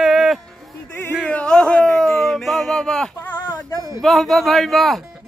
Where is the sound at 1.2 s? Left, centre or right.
Centre.